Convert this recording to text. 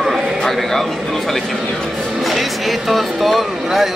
Agregado un plus al equipo. Sí, todo, gracias.